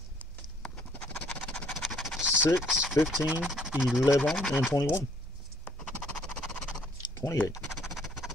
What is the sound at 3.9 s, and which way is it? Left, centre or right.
Speech, left.